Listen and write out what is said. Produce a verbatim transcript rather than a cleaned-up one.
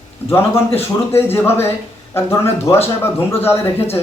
জনগণকে শুরুতেই যেভাবে এক ধরনের ধোঁয়াশায় বা ধূম্রজালে রেখেছে।